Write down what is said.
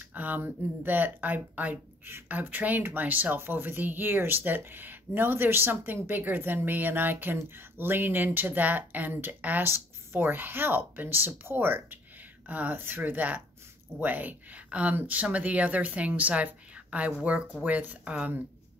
That I've trained myself over the years that no, there's something bigger than me, and I can lean into that and ask for help and support through that way. Some of the other things I work with.